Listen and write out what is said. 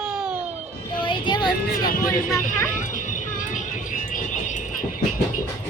তো এই যে হচ্ছে গোল মাখা।